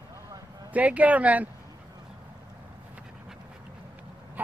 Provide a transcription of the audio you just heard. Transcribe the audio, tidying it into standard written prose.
Take care, man.